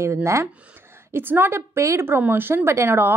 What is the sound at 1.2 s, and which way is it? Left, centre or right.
Speech, right.